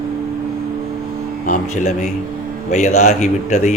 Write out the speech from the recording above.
ஆம் செல்லமே, வயதாகிவிட்டது.